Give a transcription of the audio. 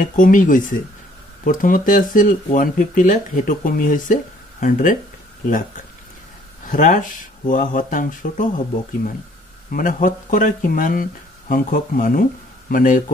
কমি গৈছে। প্ৰথমতে আছিল 150 লাখ, সেইটো কমি হৈছে 100 লাখ। হ্ৰাস হোৱা শতাংশটো হ'ব কিমান? মানে শতকৰা কিমান সংখ্যক মানুহ মানে।